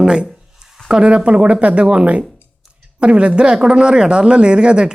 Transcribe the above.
ఉన్నాయి, కనురెప్పలు కూడా పెద్దగా ఉన్నాయి. మరి వీళ్ళిద్దరూ ఎక్కడున్నారు? ఎడారిలో లేరు కదట.